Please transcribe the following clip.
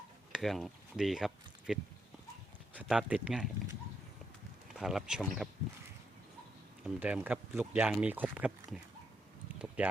เครื่องดีครับฟิต สตาร์ทติดง่าย พารับชมครับ เดิมๆครับลูกยางมีครบครับเนี่ย ลูกยาง